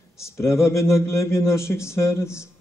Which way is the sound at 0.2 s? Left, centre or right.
Left.